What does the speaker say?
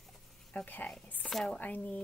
Okay, so I need